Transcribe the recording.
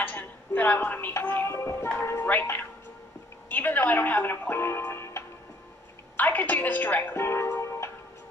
That I want to meet with you right now, even though I don't have an appointment. I could do this directly.